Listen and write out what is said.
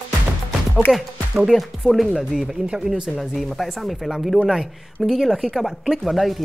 Ok, đầu tiên, Phone Link là gì và Intel Unison là gì mà tại sao mình phải làm video này? Mình nghĩ là khi các bạn click vào đây thì